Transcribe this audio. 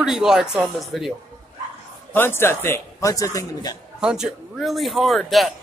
30 likes on this video. Punch that thing. Punch that thing in the gut. Punch it really hard. That.